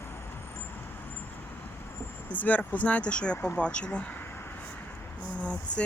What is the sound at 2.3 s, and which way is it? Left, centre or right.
Speech, left.